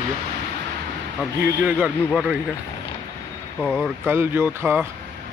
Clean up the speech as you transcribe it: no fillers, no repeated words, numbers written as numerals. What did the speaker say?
अब धीरे धीरे गर्मी बढ़ रही है। और कल जो था